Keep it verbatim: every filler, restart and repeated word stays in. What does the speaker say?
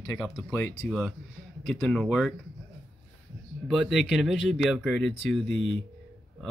Take off the plate to uh, get them to work. But they can eventually be upgraded to the